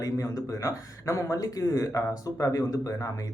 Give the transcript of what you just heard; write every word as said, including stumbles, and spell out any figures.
வந்து பார்த்தீங்கன்னா நம்ம மல்லிக்கு சூப்பராகவே வந்து பார்த்தீங்கன்னா அமையுது.